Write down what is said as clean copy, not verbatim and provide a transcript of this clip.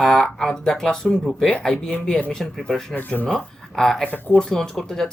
আমাদের the classroom গ্রুপে আইবিএমবি admission প্রিপারেশনের জন্য একটা কোর্স লঞ্চ করতে যাচ্ছি।